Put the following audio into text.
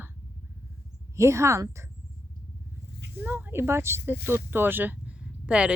Гігант. Ну, і бачите, тут теж перець.